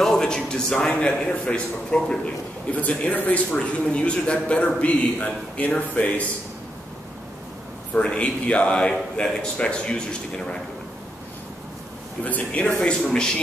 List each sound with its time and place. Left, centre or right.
0.0 s a man's voice: centre
7.9 s a man's voice: centre
12.3 s speech: left
12.8 s a man's voice: centre